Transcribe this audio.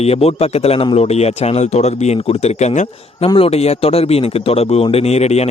Board பக்கத்தில் நம்மளுடைய channel தொடர்பு எண் கொடுத்துருக்காங்க. நம்மளுடைய தொடர்பு எண்ணுக்கு தொடர்பு கொண்டு நேரடியாக.